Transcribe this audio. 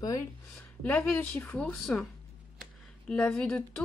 Spoil. Lavé de Chifours. Lavé de.